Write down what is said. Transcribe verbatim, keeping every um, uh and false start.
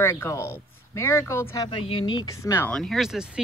Marigolds. Marigolds have a unique smell, and here's a seed.